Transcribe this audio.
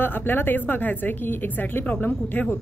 आपल्याला तेच बघायचं आहे की एक्झॅक्टली प्रॉब्लेम कुठे होतो.